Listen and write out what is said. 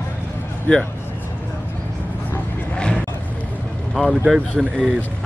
Yeah. Harley Davidson is